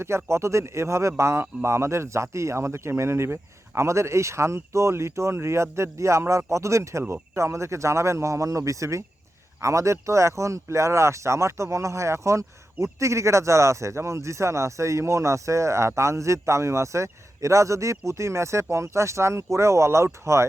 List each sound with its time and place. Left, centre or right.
0.3 s speech: right